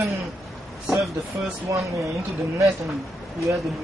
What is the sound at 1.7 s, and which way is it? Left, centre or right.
Speech, right.